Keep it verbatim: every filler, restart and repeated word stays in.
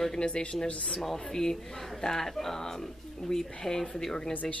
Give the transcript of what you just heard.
Organization, there's a small fee that um, we pay for the organization.